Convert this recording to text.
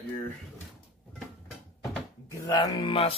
Your grandma.